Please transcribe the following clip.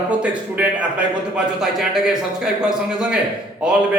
প্রত্যেক student apply করতে পারছো। তাই চ্যানেলটাকে সাবস্ক্রাইব করার সঙ্গে সঙ্গে অল।